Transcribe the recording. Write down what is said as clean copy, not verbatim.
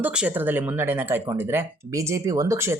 ಕ್ಷೇತ್ರದಲ್ಲಿ ಮುನ್ನಡೆಯನ್ನು ಕಾಯ್ದುಕೊಂಡಿದ್ರೆ, ಬಿಜೆಪಿ ಒಂದು ಕ್ಷೇತ್ರ.